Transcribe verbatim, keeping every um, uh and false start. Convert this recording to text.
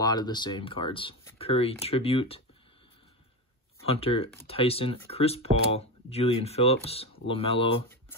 Lot of the same cards. Curry Tribute, Hunter Tyson, Chris Paul, Julian Phillips, LaMelo,